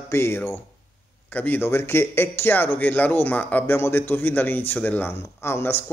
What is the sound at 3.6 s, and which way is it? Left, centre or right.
A man's voice, left.